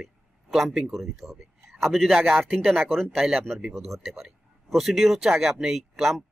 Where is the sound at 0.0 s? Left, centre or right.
Centre.